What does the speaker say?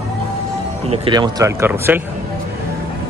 Y les quería mostrar el carrusel.